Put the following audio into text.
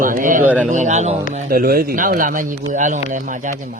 ပြောတယ်လုံးဝမဟုတ်ပါဘူး။ တလွဲစီ နောက်လာမယ့်ညီကိုအားလုံးလည်းမှာကြားချင်ပါ။